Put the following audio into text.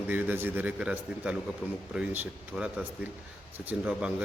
देवीदासजी दरेकर असतील, तालुका प्रमुख प्रवीण शेठ थोरात असतील, सचिनराव बांगर.